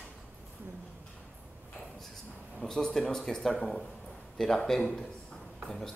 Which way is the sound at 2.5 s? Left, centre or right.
Centre.